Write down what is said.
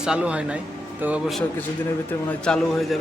চালু হয় নাই, তো অবশ্য কিছুদিনের ভিতরে মনে হয় চালু হয়ে যাবে।